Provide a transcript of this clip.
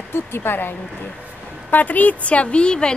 Tutti i parenti. Patrizia vive.